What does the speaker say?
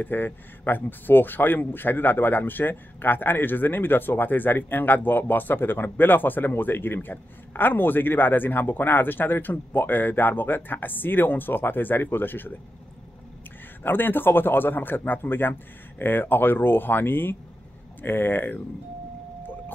و فحش های شدید رد و بدل می‌شه، قطعا اجازه نمی‌داد صحبت های ظریف انقدر بازتاب پیدا کنه، بلافاصله موضع گیری می‌کرد. هر موضع گیری بعد از این هم بکنه ارزش نداره، چون در واقع تاثیر اون صحبت های ظریف گذاشته شده. در مورد انتخابات آزاد هم خدمتتون بگم، آقای روحانی.